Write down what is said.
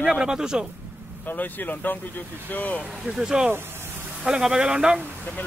Ini berapa tusuk? Kalau isi lontong 7 tusuk. 7 tusuk. Kalau nggak pakai lontong?